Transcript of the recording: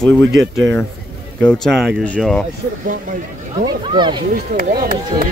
Hopefully we get there. Go Tigers, y'all. I should have brought my golf clubs. At least they're.